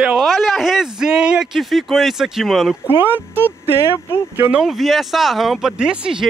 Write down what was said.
Olha a resenha que ficou isso aqui, mano. Quanto tempo que eu não vi essa rampa desse jeito.